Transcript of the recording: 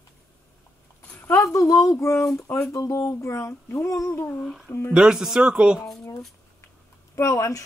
I have the low ground. I have the low ground. You underestimate There's the circle. Bro, I'm.